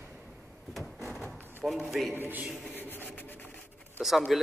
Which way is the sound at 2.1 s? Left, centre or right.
Right.